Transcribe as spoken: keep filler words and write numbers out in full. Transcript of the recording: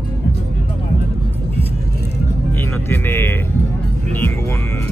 Y no tiene ningún